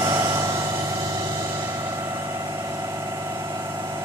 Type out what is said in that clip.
(no speech)